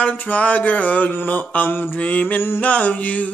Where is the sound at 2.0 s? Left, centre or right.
Left.